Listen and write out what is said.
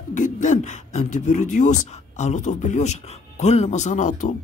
جدا and produce a lot of pollution. كل مصانع الطوب.